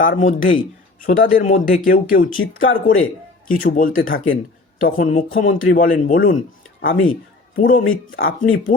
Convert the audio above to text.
তার মধ্যেই শ্রোতাদের মধ্যে কেউ কেউ চিৎকার করে কিছু বলতে থাকেন। তখন মুখ্যমন্ত্রী বলেন, বলুন, আপনি পুরো।